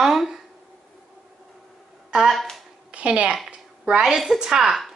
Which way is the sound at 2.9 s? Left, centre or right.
Right.